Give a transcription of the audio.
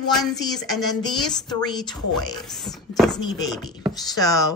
Onesies, and then these three toys, Disney Baby. So